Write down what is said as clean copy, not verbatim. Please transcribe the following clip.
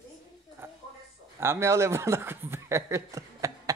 A Mel levando a coberta.